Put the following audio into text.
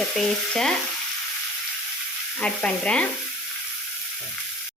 பேஸ்ட்டை ஆட் பண்ணுறேன்.